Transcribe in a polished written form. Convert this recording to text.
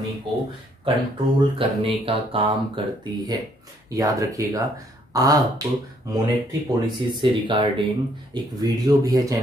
को कंट्रोल करने का काम करती है। याद रखिएगा, आप मॉनेटरी पॉलिसी से रिगार्डिंग एक वीडियो भी है चैनल।